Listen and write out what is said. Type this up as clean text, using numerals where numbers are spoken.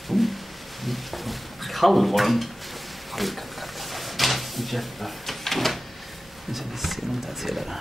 Oh. Kall var den. Kall, kall, kall, kall. Jävlar. Nu ska vi se om det här ser.